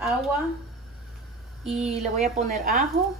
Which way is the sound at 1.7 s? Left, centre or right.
Centre.